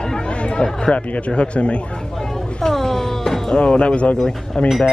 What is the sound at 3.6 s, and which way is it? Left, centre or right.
Speech, left.